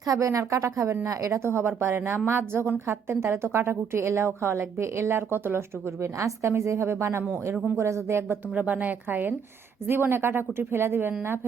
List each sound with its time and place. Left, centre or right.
0.0 s a woman's voice: right
1.0 s a woman's voice: right
1.4 s a woman's voice: right
8.5 s a woman's voice: right